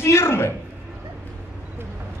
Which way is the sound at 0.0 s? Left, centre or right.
Left.